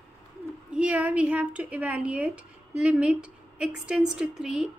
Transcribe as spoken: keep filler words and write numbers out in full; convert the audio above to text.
Here we have to evaluate limit x tends to three.